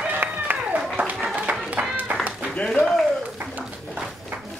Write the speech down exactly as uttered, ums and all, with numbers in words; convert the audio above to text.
Gator!